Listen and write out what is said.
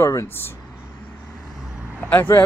Every